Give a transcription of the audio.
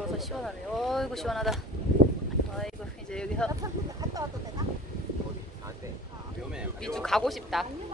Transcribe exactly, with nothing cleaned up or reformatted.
시원하네. 어이구, 시원하다. 아이고, 이제 여기서 미주 가고 싶다.